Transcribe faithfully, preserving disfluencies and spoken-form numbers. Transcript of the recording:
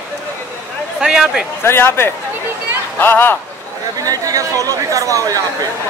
Sir यहाँ पे, sir यहाँ पे। हाँ हाँ। अभी नहीं ठीक है, सोलो भी करवाओ यहाँ पे।